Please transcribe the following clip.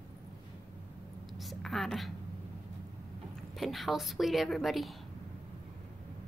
ស្អាតណាស់ Penthouse suite, everybody.